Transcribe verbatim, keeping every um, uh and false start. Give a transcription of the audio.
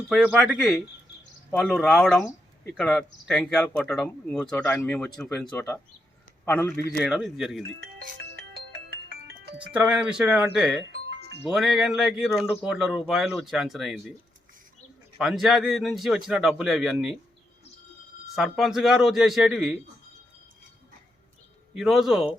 పోయేపాటికి వాళ్ళు రావడం, ఇక్కడ టెంకాయలు కొట్టడం, ఇంకో చోట ఆయన మేము వచ్చిన పోయిన చోట పనులు బిగి చేయడం ఇది జరిగింది. విచిత్రమైన విషయం ఏమంటే గోనెగండ్లకి రెండు కోట్ల రూపాయలు శాంక్షన్ అయింది. పంచాయతీ నుంచి వచ్చిన డబ్బులు అవి అన్నీ సర్పంచ్ గారు చేసేటివి. ఈరోజు.